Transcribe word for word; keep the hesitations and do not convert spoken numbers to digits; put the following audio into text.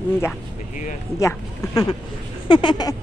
Ya. Vejigas. Ya.